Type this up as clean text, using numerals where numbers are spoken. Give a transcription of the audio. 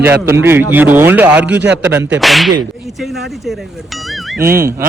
చేస్తుండే వీడు only argue చేస్తాడు అంతే, పని చేయడు. ఈ చైన్ అది చైన్.